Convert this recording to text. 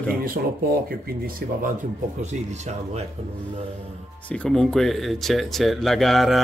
Sono poche, quindi si va avanti un po' così, diciamo, ecco, non... Sì, comunque c'è la gara.